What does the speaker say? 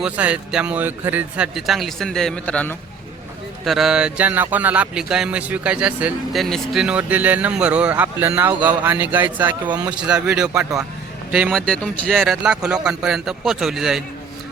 दिवस आहेत, त्यामुळे खरेदीसाठी चांगली संधी आहे मित्रांनो. तर ज्यांना कोणाला आपली गाय म्हैस विकायची असेल, त्यांनी स्क्रीनवर दिलेल्या नंबरवर आपलं नाव, गाव आणि गायचा किंवा म्हशीचा व्हिडिओ पाठवा. फ्रीमध्ये तुमची जाहिरात लाखो लोकांपर्यंत पोहोचवली जाईल.